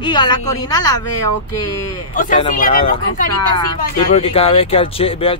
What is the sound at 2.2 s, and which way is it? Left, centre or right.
Speech, left.